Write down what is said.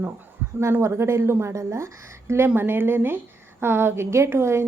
ನಾನು ಹೊರ್ಗಡೆ ಎಲ್ಲೂ ಮಾಡಲ್ಲ, ಇಲ್ಲೇ ಮನೆಯಲ್ಲೇ ಗೇಟು.